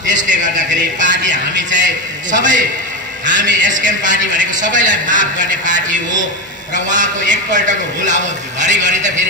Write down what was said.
त्यसले गर्दाखेरि पार्टी हामी चाहिँ सबै, हामी एसकेएम पार्टी भनेको सबैलाई माफ गर्ने पार्टी हो र उहाँको एकपल्टको भुल अब घरिघरि त फेरि।